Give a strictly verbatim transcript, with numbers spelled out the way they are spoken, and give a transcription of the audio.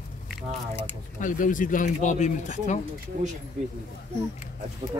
آه الله. هكذا ويزيد لها بابي من تحتها. واش حبيت انت؟ عجبك.